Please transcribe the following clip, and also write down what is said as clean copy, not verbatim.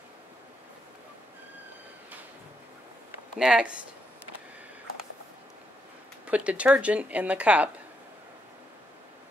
Next, put detergent in the cup.